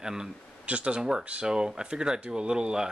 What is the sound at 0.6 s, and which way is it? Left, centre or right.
Speech, right.